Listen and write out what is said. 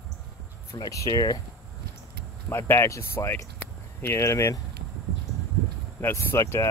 For my chair. My back just like, you know what I mean? That sucked.